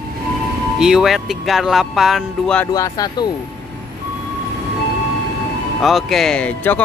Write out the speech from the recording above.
IW 38221. Oke, Joko.